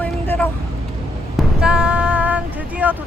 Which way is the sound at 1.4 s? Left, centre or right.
Centre.